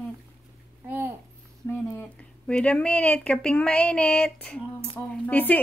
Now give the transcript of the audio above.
Minute. Wait a minute, kaping mainit. Oh, no. Is it